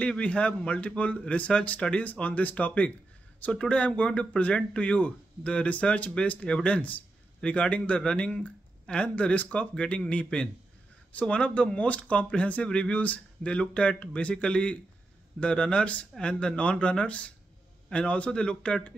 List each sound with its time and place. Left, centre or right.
0.2 s speech: left
12.6 s speech: left
12.9 s speech: left